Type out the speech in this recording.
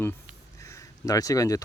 날씨가 이제.